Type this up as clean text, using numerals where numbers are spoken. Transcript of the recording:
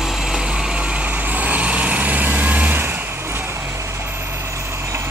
(no speech)